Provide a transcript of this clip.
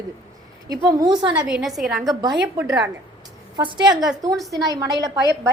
இப்போ மூசா நபி என்ன செய்யறாங்க? பயப்படுறாங்க. ஃபர்ஸ்டே அங்க தூர் சினாய் மலையில.